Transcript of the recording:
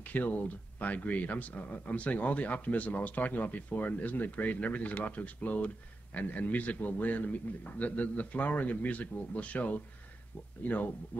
Killed by greed. I'm saying all the optimism I was talking about before, and isn't it great, and everything's about to explode, and music will win. I mean, the flowering of music will show, you know,